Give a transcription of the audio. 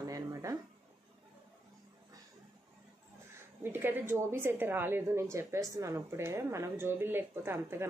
ఉన్నాయన్నమాట. వీటికైతే జోబీస్ అయితే రాలేదు, నేను చెప్పేస్తున్నాను ఇప్పుడే. మనకు జోబీలు లేకపోతే అంతగా